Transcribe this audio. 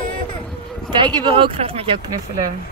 Kijk, ik wil ook graag met jou knuffelen.